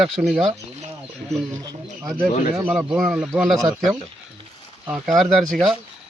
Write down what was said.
అధ్యక్షునిగా మన బోన్ల సత్యం, కార్యదర్శిగా.